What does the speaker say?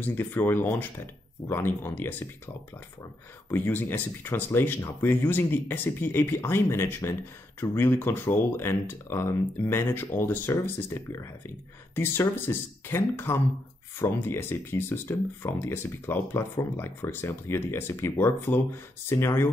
Using the Fiori Launchpad running on the SAP Cloud Platform. We're using SAP Translation Hub. We're using the SAP API Management to really control and manage all the services that we are having. These services can come from the SAP system, from the SAP Cloud Platform, like for example here the SAP workflow scenario.